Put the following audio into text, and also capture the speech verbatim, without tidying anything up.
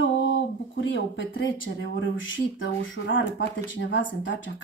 O bucurie, o petrecere, o reușită, o ușurare, poate cineva se întoarce acasă.